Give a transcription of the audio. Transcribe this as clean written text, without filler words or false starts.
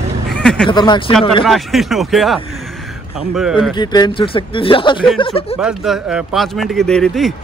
खतरनाक सीन हो गया। खतरनाक सीन हो गया। हम उनकी ट्रेन छूट सकती थी आज। ट्रेन छूट, बस 5 मिनट की देरी थी।